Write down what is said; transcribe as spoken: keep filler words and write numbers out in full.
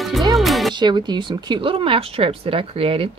Today I wanted to share with you some cute little mouse traps that I created.